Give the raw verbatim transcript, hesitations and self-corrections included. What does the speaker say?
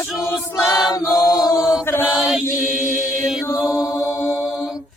Славну Україну.